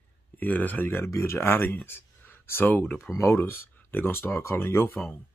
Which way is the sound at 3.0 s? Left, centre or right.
Left.